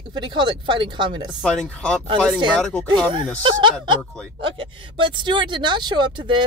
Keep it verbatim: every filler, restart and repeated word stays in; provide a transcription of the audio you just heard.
But he called it fighting communists. Fighting com- fighting radical communists at Berkeley. Okay, but Stewart did not show up to this.